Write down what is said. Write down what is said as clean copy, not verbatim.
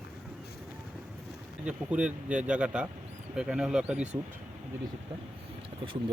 যে পুকুরের যে জায়গাটা, এখানে হলো একটা রিসোর্ট, যে রিসোর্টটা খুব সুন্দর।